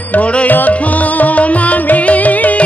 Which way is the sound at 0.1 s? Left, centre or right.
Left.